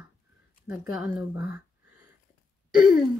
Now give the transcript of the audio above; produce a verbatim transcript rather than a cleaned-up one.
Nagka ano ba?